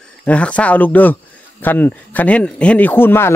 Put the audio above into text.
ຮັກສາເອົາລູກເດີ. ຄັນເຫັນອີຄູນມາແ